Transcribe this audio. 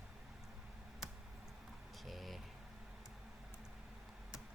โอเค